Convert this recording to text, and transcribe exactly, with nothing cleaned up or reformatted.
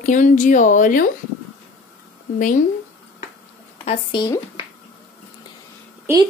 Pouquinho de óleo, bem assim. E